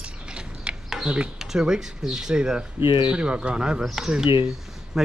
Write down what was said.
Maybe 2 weeks, because you see they're pretty well grown over. Two,